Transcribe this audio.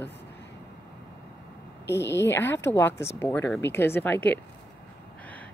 I have to walk this border because if I get